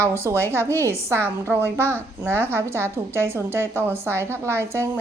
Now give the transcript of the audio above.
สวยค่ะพี่300 บาทนะคะพี่จ๋าถูกใจสนใจต่อสายทักไลน์แจ้ง